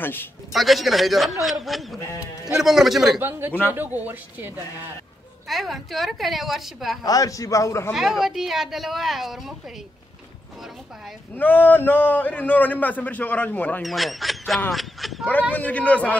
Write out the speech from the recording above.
Hansi. A ga si gana Haydara. Ni boŋ guna macin marga. Banga ce dogo war si ce daŋ a ra. Aywa, to war ka ne war si ba haw. Ay, iri si ba haw da ham. Ay, wo-din ya dala waya, war ma koy. War ma koy hay fo. No, no, iri nooro ni ma samba iri se Orange Money. Orange Money. Orange Money ni ga nooro samba.